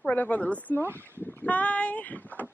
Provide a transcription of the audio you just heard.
Afraid of a little snow. Hi.